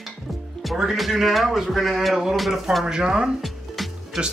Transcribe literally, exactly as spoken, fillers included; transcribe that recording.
What we're gonna do now is we're gonna add a little bit of Parmesan, just